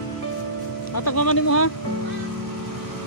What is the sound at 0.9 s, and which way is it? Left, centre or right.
Speech, left.